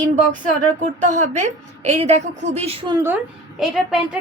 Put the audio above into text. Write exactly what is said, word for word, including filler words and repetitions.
ইনবক্সে অর্ডার করতে হবে। এই যে দেখো, খুবই সুন্দর। এটার প্যান্টটা।